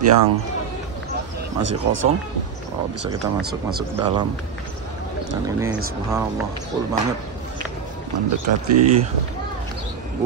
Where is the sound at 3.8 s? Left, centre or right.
Centre.